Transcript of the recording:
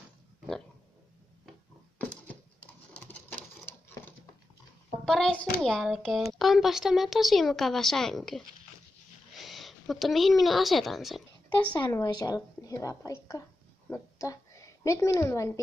Noin. Kauppareissun jälkeen. Onpas tämä tosi mukava sänky. Mutta mihin minä asetan sen? Tässähän voisi olla hyvä paikka. Mutta nyt minun vain.